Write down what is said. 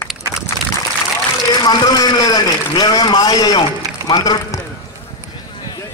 మంత్రం ఏం లేదండి, మేమేం మాయ చేయం, మంత్రం.